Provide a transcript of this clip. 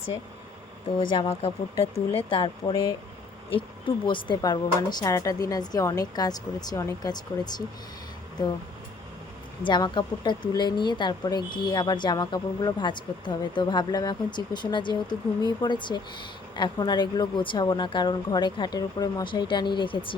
তো জামা কাপড়টা তুলে তারপরে একটু বসতে পারবো, মানে সারাটা দিন আজকে অনেক কাজ করেছি, অনেক কাজ করেছি। তো জামা কাপড়টা তুলে নিয়ে তারপরে গিয়ে আবার জামা কাপড়গুলো ভাঁজ করতে হবে। তো ভাবলাম এখন চিকুসোনা যেহেতু ঘুমিয়ে পড়েছে, এখন আর এগুলো গোছাবো না, কারণ ঘরে খাটের উপরে মশারি টানিয়ে রেখেছি।